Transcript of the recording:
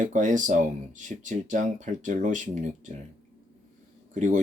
아말렉과의 싸움 17장 8절로 16절. 그리고